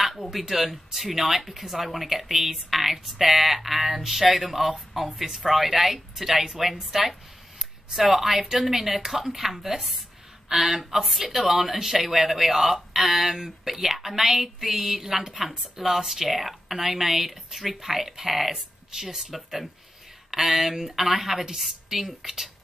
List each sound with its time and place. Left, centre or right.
0.0 s speech: centre
19.3 s speech: centre